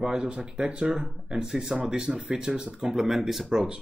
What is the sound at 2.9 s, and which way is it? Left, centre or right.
Speech, centre.